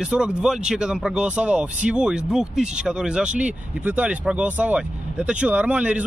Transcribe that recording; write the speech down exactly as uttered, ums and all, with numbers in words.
сорок два человека там проголосовало. Всего из двух тысяч, которые зашли и пытались проголосовать. Это что, нормальный результат?